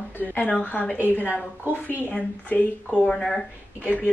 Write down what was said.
En dan gaan we even naar mijn koffie- en thee corner. Ik heb hier